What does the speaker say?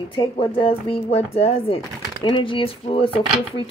Take what does, leave what doesn't. Energy is fluid, so feel free.